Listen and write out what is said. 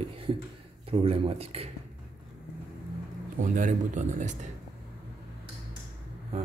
Problematic. Unde are butoanele astea?